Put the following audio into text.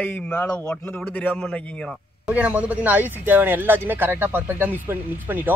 மேலே ஓட்டுனது கூட தெரியாம நினைக்கிறான். ஓகே, நம்ம வந்து பார்த்தீங்கன்னா ஐஸுக்கு தேவையான எல்லாத்தையுமே கரெக்டாக பர்ஃபெக்டாக மிக்ஸ் பண்ணிட்டோம்.